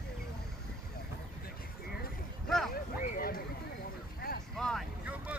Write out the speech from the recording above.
Fine.